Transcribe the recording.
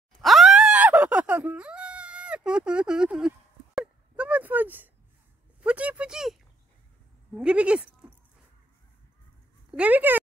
Oh! Come on, Fuji. Fuji, Fuji. Give me kiss. Give me kiss.